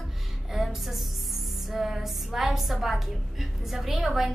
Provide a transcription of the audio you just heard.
С лаем собаки. За время войны.